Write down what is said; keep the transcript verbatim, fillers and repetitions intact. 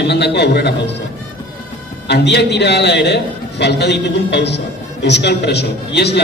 Emandako aurrera pausoak. Handiak dira hala ere, falta ditugun pausoak. Euskal preso, iheslari.